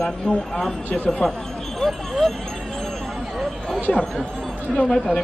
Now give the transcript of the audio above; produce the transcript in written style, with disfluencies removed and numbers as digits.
Dar nu am ce să fac. Încearcă. Și dau mai tare.